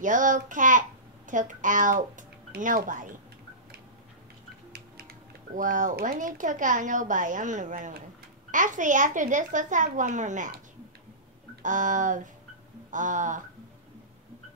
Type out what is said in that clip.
Yellow cat took out nobody. Well, when they took out nobody, I'm gonna run away. Actually, after this, let's have one more match of,